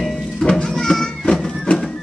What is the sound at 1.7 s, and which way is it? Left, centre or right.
Music, left.